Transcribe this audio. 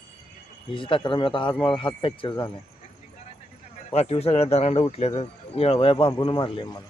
हिची तक्रार मी आता आज माझा हात फ्रॅक्चर झाला आहे. पाठीवर सगळ्या दरांडा उठल्या, तर येळवाया बांबून मारले मला.